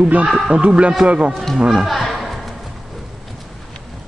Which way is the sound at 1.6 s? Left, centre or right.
Centre.